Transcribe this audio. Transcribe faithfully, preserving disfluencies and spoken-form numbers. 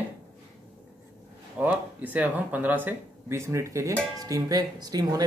और इसे अब हम पंद्रह से बीस मिनट के लिए स्टीम पे स्टीम होने।